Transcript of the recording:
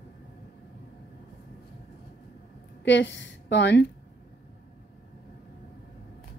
This bun.